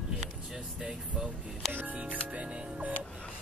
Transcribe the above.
Yeah, just stay focused and keep spinning.